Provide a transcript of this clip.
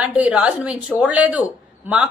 ఇలాంటి రాజును మేము చూడలేదు. మా